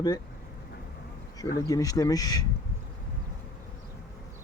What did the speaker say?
Şöyle genişlemiş.